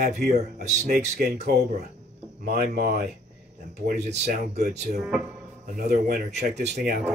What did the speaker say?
Have here a snakeskin cobra. My, my. And boy, does it sound good too. Another winner. Check this thing out,